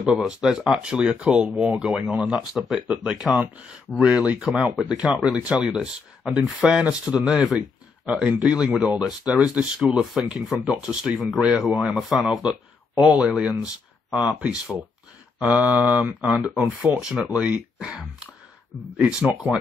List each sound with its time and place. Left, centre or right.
0.0 s speech: centre
16.3 s speech: centre